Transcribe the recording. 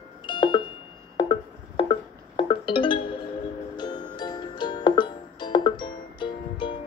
(no speech)